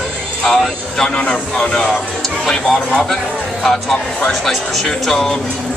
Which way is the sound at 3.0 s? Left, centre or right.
Centre.